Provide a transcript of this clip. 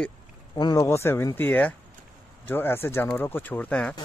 उन लोगों से विनती है जो ऐसे जानवरों को छोड़ते हैं।